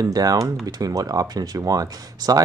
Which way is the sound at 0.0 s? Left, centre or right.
Right.